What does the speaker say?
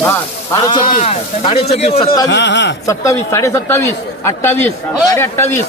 26.5, 26.5, 27, 27, 27.5, 28, 28.5.